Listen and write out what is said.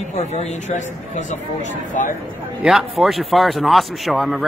People are very interested because of Forged in Fire. Yeah, Forged in Fire is an awesome show. I'm a